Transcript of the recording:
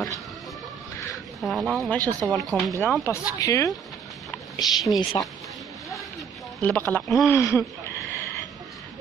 Voilà، ماشي نصور لكم bien parce que الشميسه البقله.